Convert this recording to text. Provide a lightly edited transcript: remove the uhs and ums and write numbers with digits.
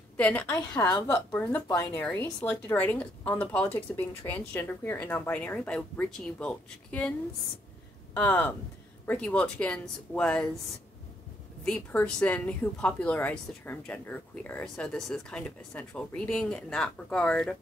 Then I have Burn the Binary, Selected Writing on the Politics of Being Trans, Genderqueer, and Non-Binary by Richie Wilchins. Ricky Wilchins was the person who popularized the term genderqueer, so this is kind of essential reading in that regard.